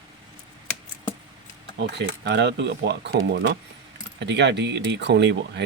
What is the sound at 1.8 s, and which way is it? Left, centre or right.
Speech, right.